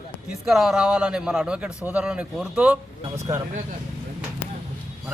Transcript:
తీసుకురావాలని మన అడ్వకేట్ సోదరులని కోరుతూ నమస్కారం.